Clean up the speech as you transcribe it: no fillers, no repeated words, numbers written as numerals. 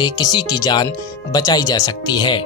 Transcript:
किसी की जान बचाई जा सकती है।